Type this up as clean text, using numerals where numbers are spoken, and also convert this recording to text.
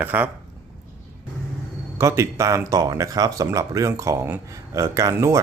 นะครับ ก็ติดตามต่อนะครับสำหรับเรื่องของการนวด